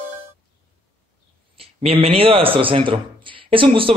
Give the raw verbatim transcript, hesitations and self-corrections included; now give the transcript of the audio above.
Bienvenido a Astrocentro. Es un gusto.